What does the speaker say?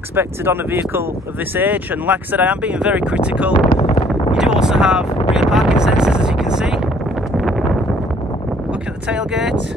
Expected on a vehicle of this age, and like I said, I am being very critical. You do also have rear parking sensors, as you can see. Look at the tailgate.